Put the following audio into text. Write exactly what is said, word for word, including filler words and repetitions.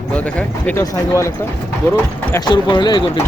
দেখায়, এটা সাহিওয়াল একটা গরু, একশোর উপর হলে এই গরুটি।